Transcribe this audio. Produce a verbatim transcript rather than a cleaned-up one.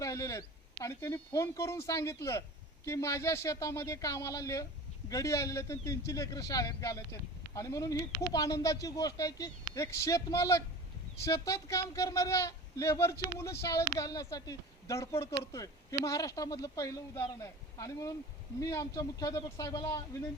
राहिलेले आहेत आणि त्यांनी फोन करून सांगितलं की माझ्या शेतामध्ये कामाला ले गडी आलेले आहेत आणि त्यांची लेकरं शाळेत घालायचे आहेत. आणि म्हणून ही खूप आनंदाची गोष्ट आहे की एक शेतमालक शेतात काम करणाऱ्या लेबरची मुलं शाळेत घालण्यासाठी धडपड करतोय. हे महाराष्ट्रामधलं पहिलं उदाहरण आहे. आणि म्हणून मी आमच्या मुख्याध्यापक साहेबाला विनंती.